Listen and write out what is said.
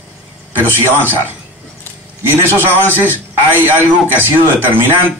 Pero sí avanzar. Y en esos avances hay algo que ha sido determinante.